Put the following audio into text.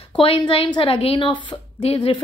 Coenzymes are again of the